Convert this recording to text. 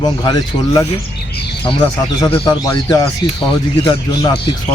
এবং ঘাড়ে চোট লাগে। আমরা সাথে সাথে তার বাড়িতে আসি সহযোগিতার জন্য, আর্থিক।